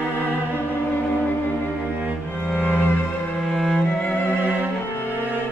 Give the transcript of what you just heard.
(no speech)